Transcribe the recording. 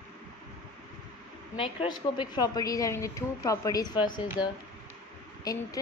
Macroscopic properties having the two properties. First is the